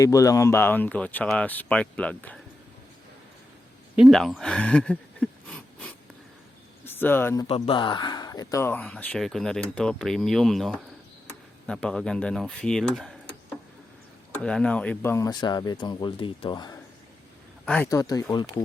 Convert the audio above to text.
Cable lang ang baon ko, tsaka spark plug. Yun lang. So, ano pa ba? Ito, na-share ko na rin to, premium, no? Napakaganda ng feel. Wala na akong ibang masabi tungkol dito. Ah, ito yung oil.